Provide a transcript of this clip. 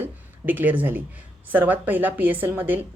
Declare झाली. सर्वात पहिला PSLमधील.